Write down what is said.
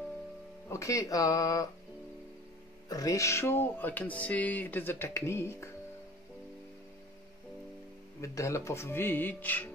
Okay, ratio, I can say it is a technique with the help of which